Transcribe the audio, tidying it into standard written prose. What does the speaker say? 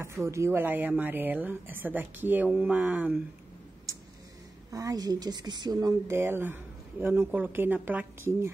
Floriu, ela é amarela. Essa daqui é uma... Ai, gente, eu esqueci o nome dela. Eu não coloquei na plaquinha.